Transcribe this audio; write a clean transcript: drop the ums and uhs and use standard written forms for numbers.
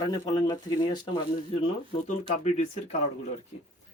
Online mart থেকে নিয়ে আসলাম আপনাদের জন্য নতুন কাবলি ড্রেসের কালারগুলো আর কি।